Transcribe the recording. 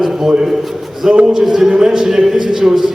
Зборів за участі не менше як 1000 осіб.